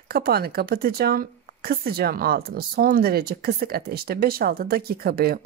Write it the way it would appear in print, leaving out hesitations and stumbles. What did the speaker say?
Kapağını kapatacağım. Kısacağım altını, son derece kısık ateşte 5-6 dakika